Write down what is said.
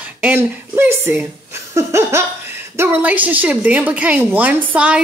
And listen, the relationship then became one-sided.